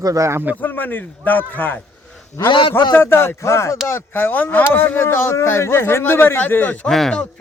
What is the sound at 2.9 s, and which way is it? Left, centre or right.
Speech, left.